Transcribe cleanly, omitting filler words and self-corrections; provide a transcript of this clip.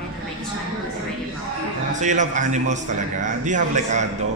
Already, so I'm good already about it. Ah, so you love animals talaga? Do you have like a dog?